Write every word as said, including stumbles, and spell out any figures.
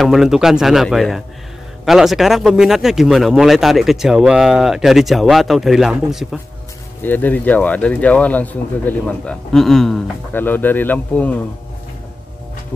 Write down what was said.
Yang menentukan sana, Pak Iya, iya. ya. Kalau sekarang peminatnya gimana? Mulai tarik ke Jawa, dari Jawa atau dari Lampung sih, Pak? Ya dari Jawa, dari Jawa langsung ke Kalimantan. Mm-mm. Kalau dari Lampung.